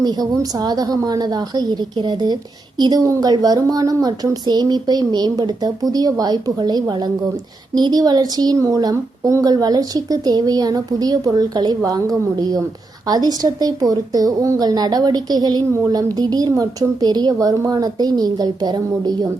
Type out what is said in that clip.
மிகவும் சாதகமானதாக இருக்கிறது. இது உங்கள் வருமானம் மற்றும் சேமிப்பை மேம்படுத்த புதிய வாய்ப்புகளை வழங்கும். நிதி வளர்ச்சியின் மூலம் உங்கள் வளர்ச்சிக்கு தேவையான புதிய பொருட்களை வாங்க முடியும். அதிர்ஷ்டத்தை பொறுத்து உங்கள் நடவடிக்கைகளின் மூலம் திடீர் மற்றும் பெரிய வருமானத்தை நீங்கள் பெற முடியும்.